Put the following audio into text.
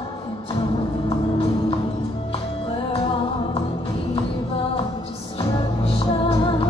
I don't believe we're on the eve of destruction.